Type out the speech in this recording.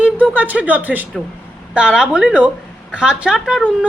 নিন্দুক আছে যথেষ্ট। তারা বলিল, খাঁচাটার উন্নতি।